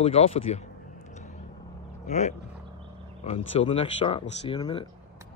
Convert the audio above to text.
Golf with you. All right. Until the next shot, we'll see you in a minute.